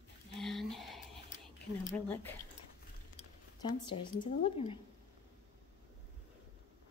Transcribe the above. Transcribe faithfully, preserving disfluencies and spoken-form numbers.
And you can overlook downstairs into the living room.